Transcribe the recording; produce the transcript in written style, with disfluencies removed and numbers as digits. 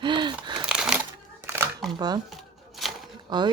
한번.